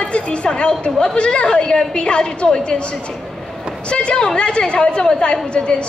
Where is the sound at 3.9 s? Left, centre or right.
Left.